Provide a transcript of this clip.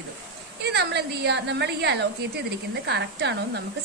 ഇനി നമ്മൾ എന്ത് ചെയ്യുക? നമ്മൾ ഈ അലോക്കേറ്റ് ചെയ്തിരിക്കുന്നത് കറക്റ്റ് ആണോ എന്ന് നമുക്ക്.